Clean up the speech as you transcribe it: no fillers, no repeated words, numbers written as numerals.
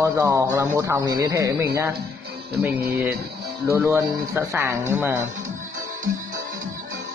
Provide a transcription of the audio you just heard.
Giò hoặc là mua thòng thì liên hệ với mình nhá. Mình luôn luôn sẵn sàng nhưng mà.